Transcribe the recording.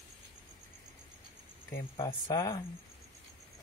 Tem que passar.